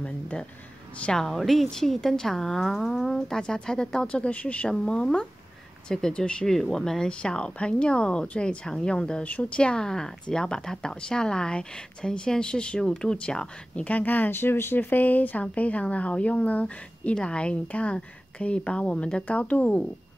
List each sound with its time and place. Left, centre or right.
0.0 s speech: left
1.1 s a woman's voice: centre
4.1 s speech: left
4.7 s speech: centre
9.2 s speech: left
13.8 s speech: left
14.3 s speech: left